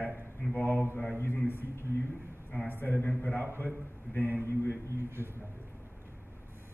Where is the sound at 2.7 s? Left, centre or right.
Left.